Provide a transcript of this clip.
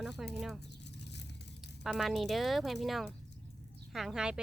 เนาะพ่อแม่พี่น้อง ประมาณนี้เด้อพ่อแม่พี่น้อง ห่างหายไป